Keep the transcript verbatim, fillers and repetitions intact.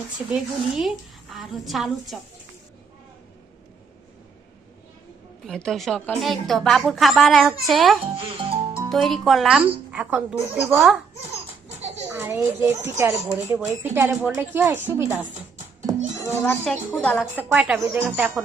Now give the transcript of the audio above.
হচ্ছে বেগুনি আর হচ্ছে আলুর চপ। এই তো সকাল, এই তো বাবুর খাবার হচ্ছে তৈরি করলাম, এখন দুধ দিব আর এই যে ফিটারে ভরে দেবো। এই ফিটারে ভরলে কি হয়, সুবিধা আছে। আমার বাচ্চা ক্ষুদা লাগছে, কয়টা বেজে গেছে এখন।